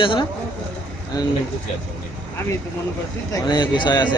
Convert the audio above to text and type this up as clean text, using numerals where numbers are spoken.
আছে না? আমি তো মনে করছি অনেক উঁচায় আছে।